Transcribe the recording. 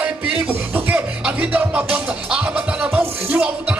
Em perigo, porque a vida é uma bosta, a arma tá na mão e o alvo tá na